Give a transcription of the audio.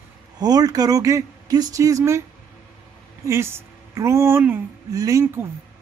Hold करोगे किस चीज़ में, इस ट्रोन लिंक।